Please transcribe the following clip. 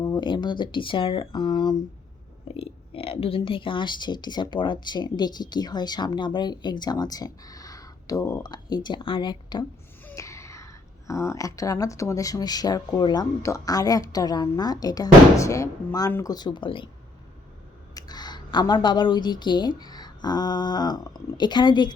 এর মধ্যে তো টিচার দুদিন থেকে আসছে, টিচার পড়াচ্ছে, দেখি কি হয়, সামনে আবার এক্সাম আছে। তো এই যে আর একটা রান্না তো তোমাদের সঙ্গে শেয়ার করলাম। তো আর একটা রান্না, এটা হচ্ছে মানকচু বলে। আমার বাবার ওইদিকে এখানে।